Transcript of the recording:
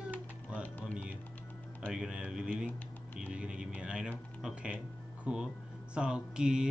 What Miyu? Are you gonna be leaving? Are you just gonna give me an item? Okay, cool. It's all good.